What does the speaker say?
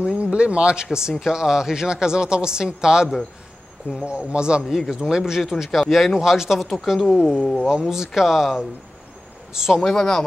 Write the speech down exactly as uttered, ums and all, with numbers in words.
Emblemática, assim, que a, a Regina Casé estava sentada com uma- umas amigas, não lembro o jeito onde que ela. E aí no rádio tava tocando a música Sua Mãe Vai Me Amar.